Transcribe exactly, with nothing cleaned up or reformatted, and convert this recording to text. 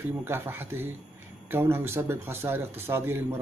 في مكافحته كونه يسبب خسائر اقتصادية للمربين.